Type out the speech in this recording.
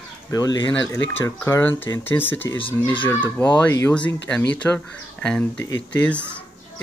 بيقول لي هنا ال electric current intensity is measured by using a meter and it is.